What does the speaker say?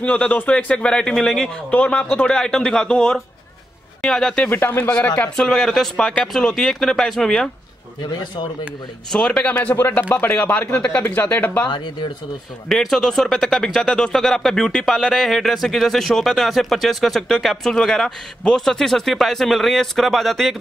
नहीं होता दोस्तों, एक से एक वैरायटी मिलेंगी। तो और मैं आपको थोड़े आइटम दिखाता हूँ। और आ जाते हैं विटामिन वगैरह, कैप्सूल वगैरह होते हैं, स्पा कैप्सूल होती है। कितने प्राइस में भैया? ये भैया 100 रुपए की पड़ेगी। 100 रुपए का मैं से पूरा डब्बा पड़ेगा। बाहर कितने तक का बिक जाता है डब्बा? बाहर ये 150-200 का। 150-200 रुपए तक का बिक जाता है दोस्तों। अगर आपका ब्यूटी पार्लर है, हेयर ड्रेसिंग की जैसे शॉप है, तो यहाँ से परचेज कर सकते हो। कैप्सूल वगैरह बहुत सस्ती सस्ती प्राइस में मिल रही है। स्क्रब आ जाती है।